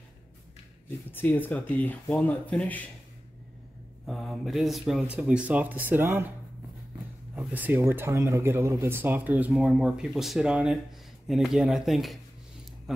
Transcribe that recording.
You can see it's got the walnut finish. It is relatively soft to sit on. Obviously over time it'll get a little bit softer as more and more people sit on it. And again, I think